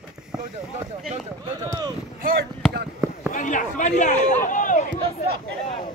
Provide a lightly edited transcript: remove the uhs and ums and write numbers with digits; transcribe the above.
Go Dylan, go Dylan, go Dylan, go Dylan. Hard. Si va di là, si va di là.